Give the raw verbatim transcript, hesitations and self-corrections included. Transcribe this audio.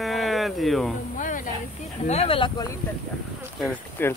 Medio. Mueve la visita. Mueve la colita. El, el